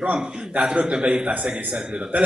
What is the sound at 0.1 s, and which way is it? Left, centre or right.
Speech, right.